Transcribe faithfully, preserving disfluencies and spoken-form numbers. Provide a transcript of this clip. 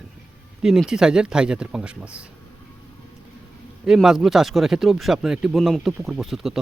তিন ইঞ্চি সাইজের থাই জাতের পাঙ্গাস মাছ। এই মাছগুলো চাষ করার ক্ষেত্রে অবশ্যই আপনার একটি বন্যামুক্ত পুকুর প্রস্তুত করতে।